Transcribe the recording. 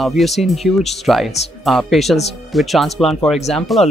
We have seen huge strides. Patients with transplant, for example, are